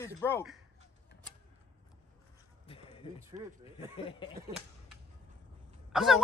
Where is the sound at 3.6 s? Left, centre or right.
Centre.